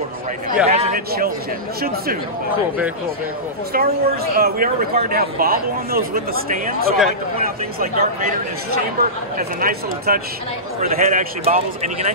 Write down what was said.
Right now. Yeah. It hasn't hit shelves yet. Should soon. Cool, very cool, very cool. Star Wars, we are required to have bobble on those with the stand. So I like to point out things like Darth Vader in his chamber has a nice little touch where the head actually bobbles, and you can